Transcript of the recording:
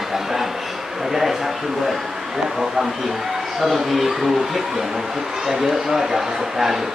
การบ้านก็จะได้ชัดขึ้นด้วย และขอความจริงเพราะบางทีครูคิดเนี่ยมันคิดจะเยอะเพราะจากประสบการณ์